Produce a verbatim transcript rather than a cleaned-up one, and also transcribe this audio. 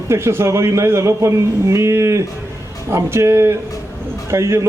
प्रत्यक्ष सहभागी नाही झालो, पण मी आमचे काही जे लोक.